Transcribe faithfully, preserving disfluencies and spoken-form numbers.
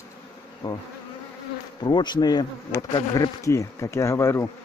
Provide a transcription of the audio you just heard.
О, прочные, вот как грибки, как я говорю.